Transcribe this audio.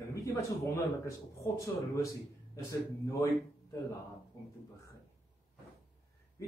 En weet jy wat so wonderlik is? Op God se horlosie is dit nooit te laat om te begin. Weet